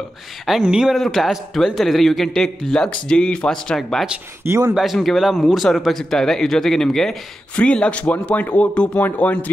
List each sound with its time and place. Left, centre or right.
0.5 s speech: centre